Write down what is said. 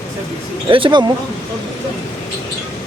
Eh, si ma'am mo.